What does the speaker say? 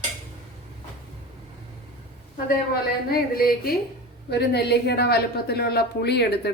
അതേപോലെ തന്നെ ഇതിലേക്ക് ഒരു നെല്ലിക്കയുടെ വലുപ്പത്തിലുള്ള പുളി എടുത്തിട്ട്.